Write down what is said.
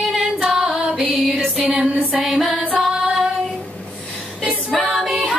In Derby, you'd have seen him the same as I. This Rammy.